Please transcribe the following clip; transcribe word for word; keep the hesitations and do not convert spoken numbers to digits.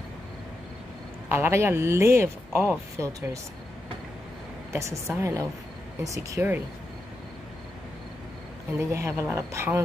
A lot of y'all live off filters. That's a sign of insecurity. And then you have a lot of pounds.